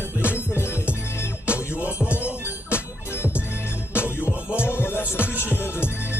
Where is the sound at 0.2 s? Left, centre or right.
Right.